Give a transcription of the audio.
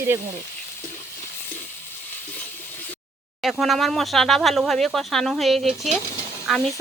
জিরে গুঁড়ো। এখন আমার মশলাটা ভালোভাবে কষানো হয়ে গেছে। আমি।